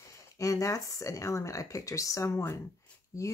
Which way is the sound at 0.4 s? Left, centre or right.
Left.